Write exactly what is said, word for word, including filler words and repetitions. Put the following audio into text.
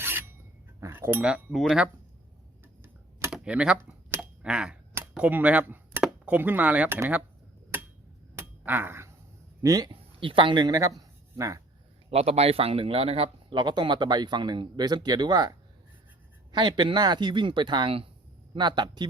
อ่าคมแล้วดูนะครับ เห็นไหมครับ อ่า คมเลยครับ คมขึ้นมาเลยครับ เห็นไหมครับ อ่า นี้อีกฝั่งหนึ่งนะครับนะ เราตะไบฝั่งหนึ่งแล้วนะครับ เราก็ต้องมาตะไบอีกฝั่งหนึ่ง โดยสังเกตดูว่า ให้เป็นหน้าที่วิ่งไปทาง หน้าตัดที่